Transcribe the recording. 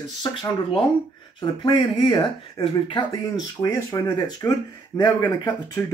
It's 600 long. So the plan here is we've cut the end square, so I know that's good. Now we're going to cut the two